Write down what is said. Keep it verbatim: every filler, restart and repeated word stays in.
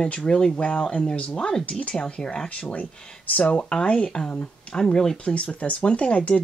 Really well, and there's a lot of detail here actually. So I, um, I'm really pleased with this. One thing I did